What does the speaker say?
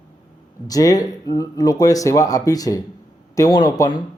જે લોકોએ સેવા આપી છે તેઓનો પણ.